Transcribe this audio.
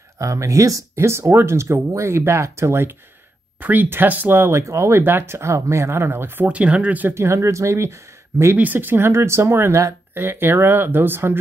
And his origins go way back to like pre-Tesla, like all the way back to, oh man, I don't know, like 1400s, 1500s, maybe 1600s, somewhere in that era, those